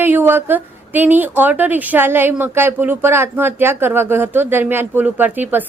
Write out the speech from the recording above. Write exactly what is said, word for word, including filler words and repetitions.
યુવક તેની auto rickshaw લઈ મકાઈ પુલ ઉપર આત્મહત્યા કરવા ગયો હતો. દરમિયાન પુલ ઉપરથી પસાર.